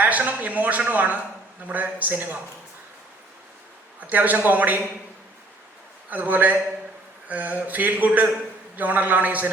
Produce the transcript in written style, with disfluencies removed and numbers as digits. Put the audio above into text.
പാഷനും ഇമോഷനുമാണ് നമ്മുടെ സിനിമ. അത്യാവശ്യം കോമഡിയും അതുപോലെ ഫീൽ ഗുഡ് ജോണറിലാണ് ഈ സിനിമ.